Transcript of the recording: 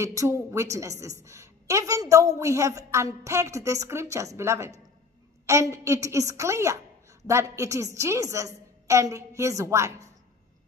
Two witnesses. Even though we have unpacked the scriptures, beloved, and it is clear that it is Jesus and his wife.